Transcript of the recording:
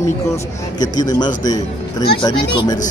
Que tiene más de 30.000 comerciantes.